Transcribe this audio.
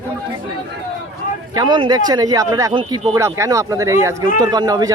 কেমন দেখছেন এই যে আপনারা এখন কি প্রোগ্রাম, কেন আপনাদের এই আজকে উত্তরকন্যা অভিযান?